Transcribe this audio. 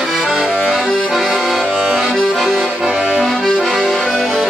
(no speech)